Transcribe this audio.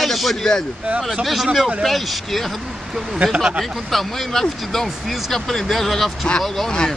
Depois de velho. Olha, desde meu pé esquerdo, que eu não vejo alguém com tamanho e aptidão física aprender a jogar futebol igual o Ney.